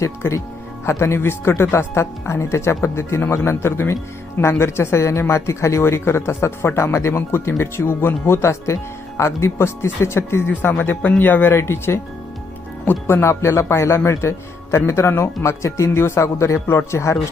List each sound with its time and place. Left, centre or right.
0.0 s speech: left
11.5 s speech: left